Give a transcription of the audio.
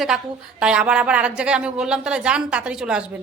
কাকু, তাই আবার আবার আরেক জায়গায় আমি বললাম তাহলে যান, তাড়াতাড়ি চলে আসবেন।